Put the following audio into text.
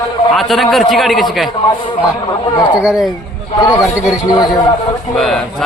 अचानक घरची गाडी कशी काय? घरच्या घरी केलं, घरच्या घरीच नियोजन. बर.